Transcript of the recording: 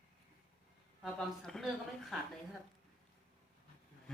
พอปังสักเรื่องก็ไม่ขาดเลยครับ